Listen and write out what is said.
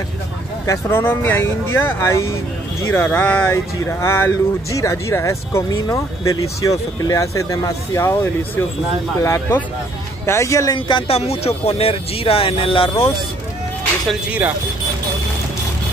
Gastronomía india, hay jeera rice, jeera aloo, jeera es comino delicioso, que le hace demasiado delicioso sus platos. A ella le encanta mucho poner jeera en el arroz. Es el jeera.